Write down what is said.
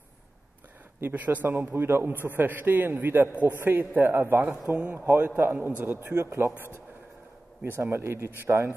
Liebe Schwestern und Brüder, um zu verstehen, wie der Prophet der Erwartung heute an unsere Tür klopft, wie es einmal Edith Stein